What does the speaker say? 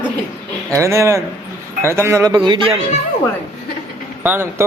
હવે નહીં, હવે તમને લગભગ વિડીયો શું વળે? પણ તો.